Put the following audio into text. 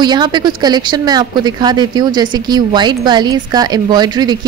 तो यहाँ पे कुछ कलेक्शन मैं आपको दिखा देती हूँ, जैसे कि व्हाइट बाली, इसका एम्ब्रॉयडरी देखिए।